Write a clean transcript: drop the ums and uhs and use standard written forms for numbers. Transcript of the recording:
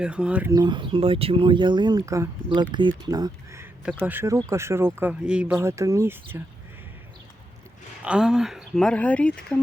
Гарно бачимо, ялинка блакитна, така широка-широка, їй багато місця. А маргаритка.